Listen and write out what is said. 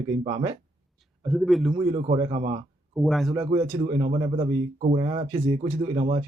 ကိန်းပါမယ်။အထူးသဖြင့်လူမှုရေးလို့ခေါ်တဲ့အခါမှာကိုကိုယ်တိုင်ဆိုလဲကိုယ့်ရဲ့ချစ်သူအိမ်ထောင်ဖက်နဲ့ပတ်သက်ပြီးကိုကိုယ်တိုင်ကဖြစ်စေကိုချစ်သူအိမ်ထောင်ဖက်။